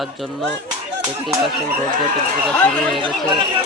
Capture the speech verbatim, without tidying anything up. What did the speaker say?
জন্য। দেখতেই পাচ্ছেন ঘোড়দৌড় প্রতিযোগিতা শুরু হয়ে গেছে।